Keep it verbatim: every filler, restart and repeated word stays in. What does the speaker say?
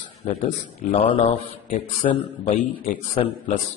That is ln of xn by xn plus.